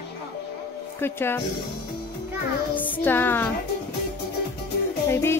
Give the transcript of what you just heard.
Good job. Star. Baby.